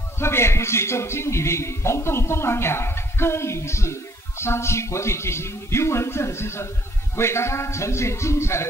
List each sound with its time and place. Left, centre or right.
0.2 s a man's voice: left